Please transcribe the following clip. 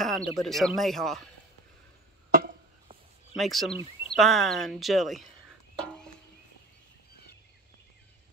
Kinda, but it's a mayhaw. Make some fine jelly.